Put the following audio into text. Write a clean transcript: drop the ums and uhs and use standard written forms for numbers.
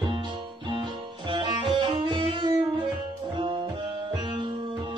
(no speech)